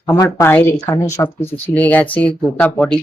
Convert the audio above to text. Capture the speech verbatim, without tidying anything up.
আমার পায়ের এখানে সবকিছু ছিলে গেছে, গোটা বডি।